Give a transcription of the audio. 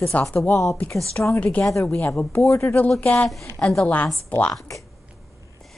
This off the wall because Stronger Together, we have a border to look at and the last block.